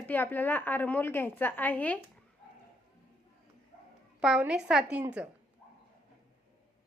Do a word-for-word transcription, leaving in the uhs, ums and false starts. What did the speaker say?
आपल्याला आरमोल घ्यायचा आहे पावणे सात इंच.